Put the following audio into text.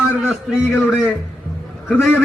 ഭാരത സ്ത്രീകളുടെ ഹൃദയ.